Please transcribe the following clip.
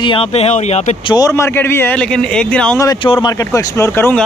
यहाँ पे है और यहाँ पे चोर मार्केट भी है, लेकिन एक दिन आऊँगा मैं चोर मार्केट को एक्सप्लोर करूँगा।